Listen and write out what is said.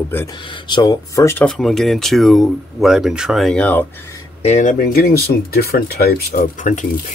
Bit. So first off, I'm going to get into what I've been trying out, and I've been getting some different types of printing.